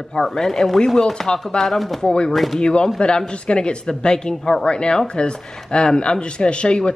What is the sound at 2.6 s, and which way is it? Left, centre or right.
A man's voice, left.